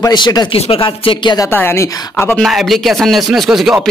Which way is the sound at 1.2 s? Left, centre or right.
Left.